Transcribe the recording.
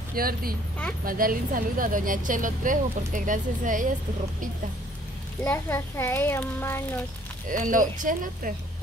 Jordi, mándale un saludo a doña Chelo Trejo, porque gracias a ella es tu ropita. Gracias a ella, hermanos. No, Chelo Trejo.